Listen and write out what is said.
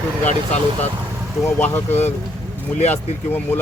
गाडी चालवतात किंवा वाहक मुले असतील किंवा मुलं.